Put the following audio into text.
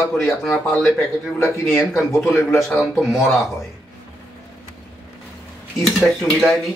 করি আপনারা পারলে প্যাকেটেরগুলো কিনিয়েন, কারণ বোতলেরগুলো সাধারণত মরা হয়। ইস্টটা একটু মিলায়নি।